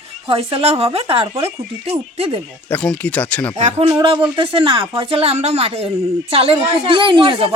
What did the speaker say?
ফয়সালা হবে, তারপরে খুঁটিতে উঠতে দেব। এখন কি চাচ্ছেন আপনারা? এখন ওরা বলতেছে না, ফয়সালা আমরা মাঠে চালের উপর দিয়েই নিয়ে যাবো।